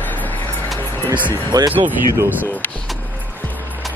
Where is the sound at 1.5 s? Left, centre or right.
Right.